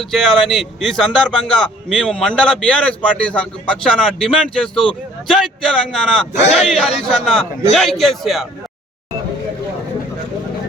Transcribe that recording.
చేయాలని ఈ సందర్భంగా మేము మండల బీఆర్ఎస్ పార్టీ పక్షాన డిమాండ్ చేస్తూ జై తెలంగాణ, జై హరీష్ అన్న, జై కేసీఆర్.